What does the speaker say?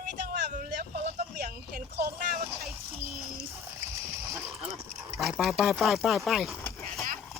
มีจังหวะแบบเลี้ยวโค้งแล้วก็เบี่ยงเห็นโค้งหน้าว่าใครขี่ ไปไปไปไปไปไป เดี๋ยวนะ